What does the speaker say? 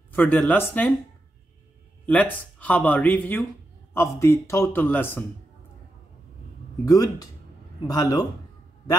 For the last name, let's have a review of the total lesson. Good, ভালো।